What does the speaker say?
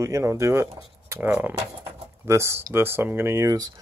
You know, do it. This I'm going to use.